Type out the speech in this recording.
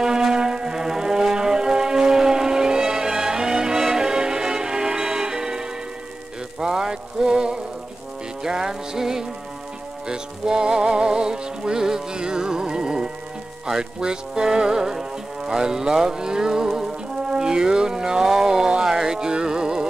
If I could be dancing this waltz with you, I'd whisper, I love you, you know I do.